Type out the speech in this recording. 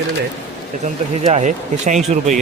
गेलेलं आहे. त्याच्यानंतर हे जे आहे हे 86 रुपये.